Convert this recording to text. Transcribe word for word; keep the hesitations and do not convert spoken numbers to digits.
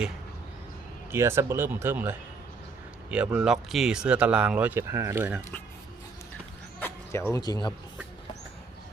เกียร์ซับเบอร์เริ่มเทิมเลย เกียร์บล็อกกี้เสื้อตาราง ร้อยเจ็ดสิบห้า ด้วยนะ แจ๋วจริงๆครับ